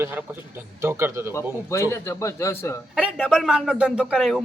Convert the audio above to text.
સારો કશું ધંધો કરતો હતો બહુ પપ્પુ ભાઈ ને જબરજસ્ત. અરે ડબલ માલનો ધંધો કરે એવું.